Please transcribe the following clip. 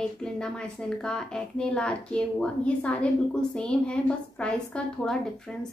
Clindamycin का, एक्नेलार के हुआ, ये सारे बिल्कुल सेम हैं, बस प्राइस का थोड़ा डिफरेंस।